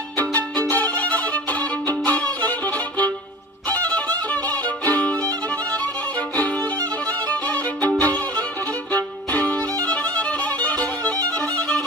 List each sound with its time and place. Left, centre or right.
0.2 s violin: left
8.0 s music: left
8.9 s violin: left
9.8 s music: centre
11.3 s violin: centre